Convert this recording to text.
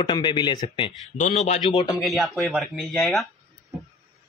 Bottom पे भी ले सकते हैं। दोनों बाजू बॉटम के लिए आपको ये वर्क मिल जाएगा।